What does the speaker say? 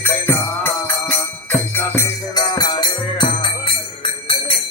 Krishna Krishna, Hare Hare.